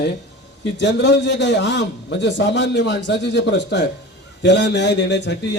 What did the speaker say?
की जनरल जे काही आम म्हणजे सामान्य माणसाचे जे प्रश्न आहेत त्याला न्याय देण्यासाठी.